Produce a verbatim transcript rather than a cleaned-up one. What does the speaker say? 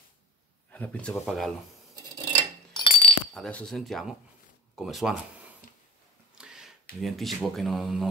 La pinza pappagallo. Adesso sentiamo come suona. Vi anticipo che non, non